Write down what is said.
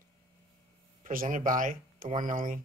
Presented by the one and only